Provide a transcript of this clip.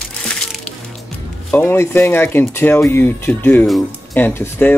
Only thing I can tell you to do and to stay